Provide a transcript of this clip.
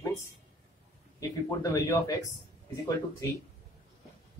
Means if you put the value of x is equal to 3,